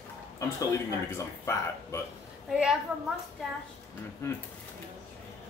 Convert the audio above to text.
I'm still eating them because I'm fat, but... I have a mustache. Mm-hmm.